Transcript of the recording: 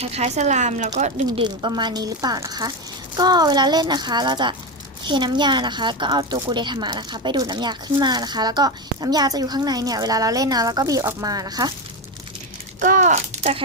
คล้ายๆสลามแล้วก็ดึงๆประมาณนี้หรือเปล่านะคะ ก็เวลาเล่นนะคะ เราจะเทน้ำยานะคะ ก็เอาตัวกูเดทามะนะคะ ไปดูดน้ำยาขึ้นมานะคะ แล้วก็น้ำยาจะอยู่ข้างในเนี่ย เวลาเราเล่นนะเราก็บีบออกมานะคะ ก็จะ